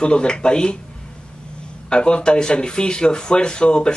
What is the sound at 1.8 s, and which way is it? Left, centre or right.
A man's voice, left.